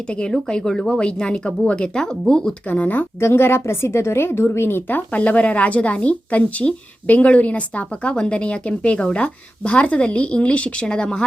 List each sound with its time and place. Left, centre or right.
0.1 s a woman's voice: centre
2.6 s speech: left
3.2 s a woman's voice: left
5.1 s a woman's voice: left